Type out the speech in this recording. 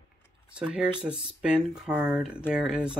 So here's a spin card. There is